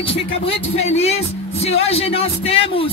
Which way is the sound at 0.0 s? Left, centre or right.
Centre.